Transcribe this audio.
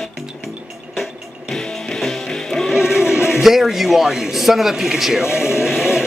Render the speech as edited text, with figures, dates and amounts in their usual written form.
There you are, you son of a Pikachu.